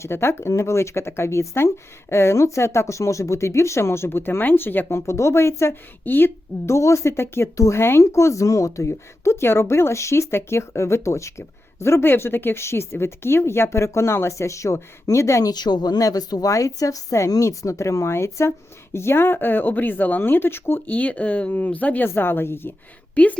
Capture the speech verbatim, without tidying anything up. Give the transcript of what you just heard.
Так, невеличка така відстань. Ну, це також може бути більше, може бути менше, як вам подобається. І досить таки тугенько змотую. Тут я робила шість таких виточків. Зробивши таких шість витків, я переконалася, що ніде нічого не висувається, все міцно тримається. Я обрізала ниточку і зав'язала її. Після